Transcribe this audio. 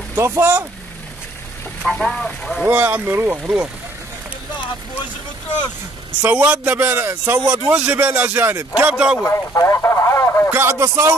طفى؟ روح يا عمي روح روح. سودنا بين، سود وجهي بين الأجانب، كيف بدي أروح؟ قاعد بصور.